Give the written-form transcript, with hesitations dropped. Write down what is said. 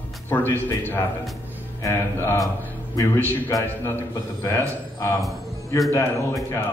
For this day to happen. And we wish you guys nothing but the best. Your dad, holy cow.